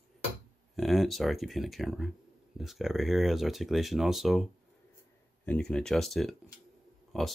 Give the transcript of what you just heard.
And sorry, I keep hitting the camera. This guy right here has articulation also, and you can adjust it also.